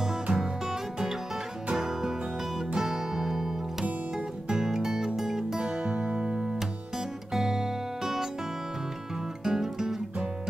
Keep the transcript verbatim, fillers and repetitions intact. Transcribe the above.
(no speech)